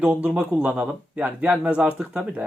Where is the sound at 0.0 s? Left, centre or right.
Right.